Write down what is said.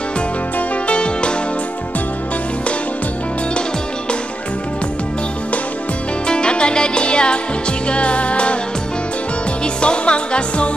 Nakadadia kuchiga isomanga.